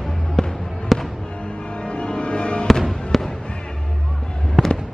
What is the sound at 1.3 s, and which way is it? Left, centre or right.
Music, left.